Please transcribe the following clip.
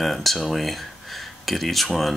Until we get each one.